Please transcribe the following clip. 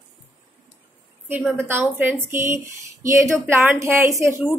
फिर मैं बताऊं फ्रेंड्स कि ये जो प्लांट है इसे रूट